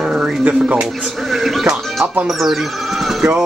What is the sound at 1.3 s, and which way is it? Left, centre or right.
Speech, centre.